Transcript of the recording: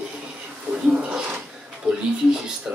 Politici.